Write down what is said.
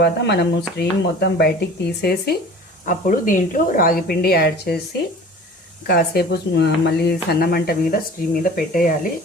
తర్వాత మనము స్టీమ్ మొత్తం బయటికి తీసేసి అప్పుడు దీంట్లో రాగిపిండి యాడ్ చేసి కాసేపు మళ్ళీ సన్న మంట మీద స్టీమ్ మీద పెట్టేయాలి.